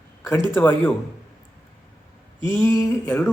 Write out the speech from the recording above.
ಖಂಡಿತವಾಗಿಯೂ ಈ ಎರಡು.